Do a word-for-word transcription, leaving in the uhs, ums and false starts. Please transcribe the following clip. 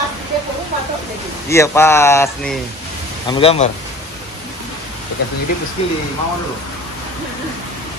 Iya pas nih. Ambil gambar. Kita kasih tunjuk dia skill di mama dulu.